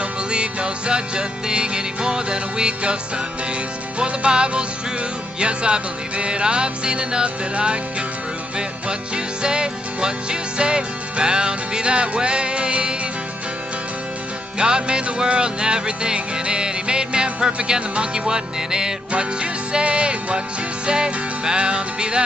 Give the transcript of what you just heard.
Don't believe no such a thing any more than a week of Sundays. For the Bible's true, yes, I believe it. I've seen enough that I can prove it. What you say, it's bound to be that way. God made the world and everything in it. He made man perfect and the monkey wasn't in it. What you say, it's bound to be that.